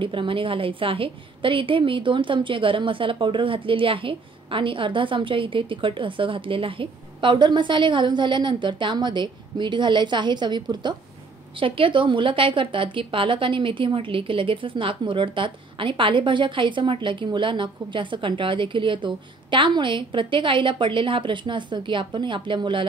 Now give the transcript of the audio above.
प्रमाणे घालायचं आहे. तर इथे मी 2 चमचे गरम मसाला पावडर घातलेली आहे आणि अर्धा चमचा इथे तिखट असं घातलेलं आहे. पावडर मसाले घालून झाल्यानंतर त्यामध्ये मीठ घालायचं आहे चवीपुरतं. शक्यतो मुलं काय करतात की पालक आणि मेथी म्हटली की लगेचच नाक मुरडतात आणि पालेभाज्या खायचं म्हटलं की मुलांना खूप जास्त कंटाळा देखील येतो. त्यामुळे प्रत्येक आईला पडलेला हा प्रश्न असतो की आपण आपल्या मुलाला